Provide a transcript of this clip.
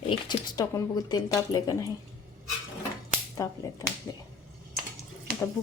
एक चिप्स टाकून बघू तेल तापले का नाही. तापले तापले. आता.